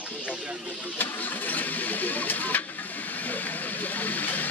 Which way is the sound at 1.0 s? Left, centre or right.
Left.